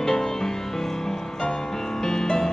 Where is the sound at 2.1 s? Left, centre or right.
Centre.